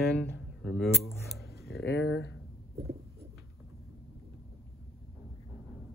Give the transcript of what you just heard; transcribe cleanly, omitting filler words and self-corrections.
In, remove your air.